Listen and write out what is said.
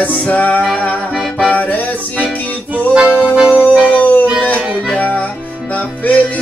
Essa parece que vou mergulhar na felicidade.